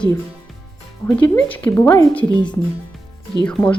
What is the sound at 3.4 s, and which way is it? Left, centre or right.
Speech, centre.